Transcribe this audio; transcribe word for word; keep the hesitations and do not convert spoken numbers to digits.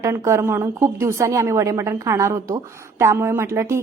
कर म्हणून. खूप दिवसांनी आम्ही वडे मटण खाणार होतो, त्यामुळे म्हटलं ठीक.